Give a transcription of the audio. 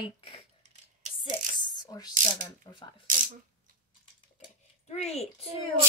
Like 6 or 7 or 5. Okay. 3, 2,